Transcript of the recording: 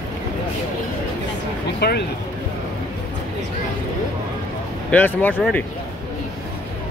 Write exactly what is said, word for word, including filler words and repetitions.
What car is it? Yeah, it's marked already.